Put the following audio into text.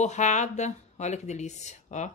Torrada, olha que delícia, ó.